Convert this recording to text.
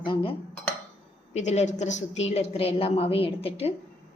தாங்க. இதில் இருக்கிற சுற்றியில் இருக்கிற எல்லா மாவையும் எடுத்துட்டு.